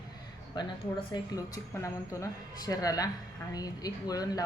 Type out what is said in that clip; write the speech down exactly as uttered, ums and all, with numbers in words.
पण थोडंसं एक लवचिकपणा म्हणतो ना शरीराला आणि एक वळण लाव.